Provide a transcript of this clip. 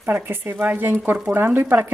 Para que se vaya incorporando y para que